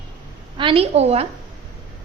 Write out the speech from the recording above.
आणि ओवा.